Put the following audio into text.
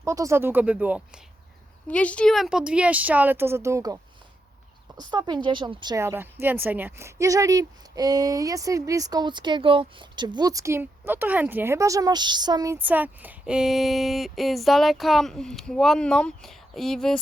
Bo to za długo by było. Jeździłem po 200, ale to za długo. 150 przejadę, więcej nie. Jeżeli jesteś blisko łódzkiego, czy w łódzkim, no to chętnie. Chyba że masz samicę z daleka ładną i w